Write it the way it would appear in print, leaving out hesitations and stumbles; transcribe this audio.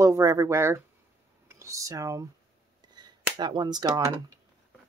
Over everywhere. So that one's gone.